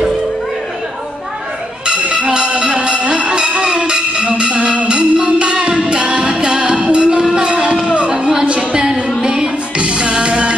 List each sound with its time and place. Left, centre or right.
2.2 s music: right